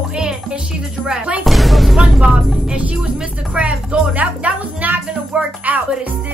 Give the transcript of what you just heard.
Ant, and she's a giraffe. Plankton from SpongeBob, and she was Mr. Krabs' daughter. That was not gonna work out, but it still.